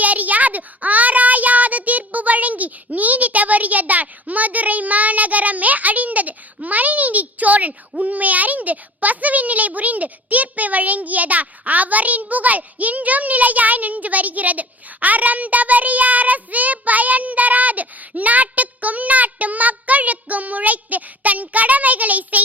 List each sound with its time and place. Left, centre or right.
0.0 s a child's voice: right